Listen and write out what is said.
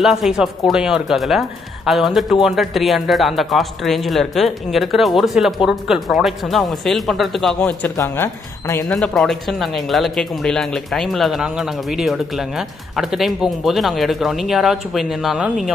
எல்லா size of கூடையும் இருக்குது அதில். அது வந்து 200 300 அந்த காஸ்ட் ரேஞ்சில் இருக்குது. இங்கே இருக்கிற ஒரு சில பொருட்கள் ப்ராடக்ட்ஸ் வந்து அவங்க சேல் பண்ணுறதுக்காகவும் வச்சுருக்காங்க. ஆனால் எந்தெந்த ப்ராடக்ட்ஸ்ன்னு நாங்கள் எங்களால் கேட்க முடியல, எங்களுக்கு டைம் இல்லாத நாங்கள் வீடியோ எடுக்கலைங்க. அடுத்த டைம் போகும்போது நாங்கள் எடுக்கிறோம். நீங்கள் யாராச்சும் போயிருந்தீங்கனாலும் நீங்கள்.